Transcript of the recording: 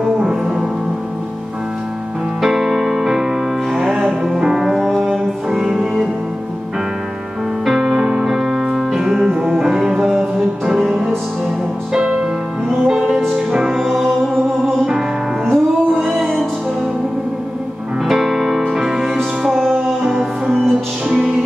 Wind had a warm feeling in the wave of her distance. And when it's cold in the winter, leaves fall from the tree.